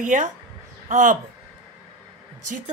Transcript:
गया। अब जितना।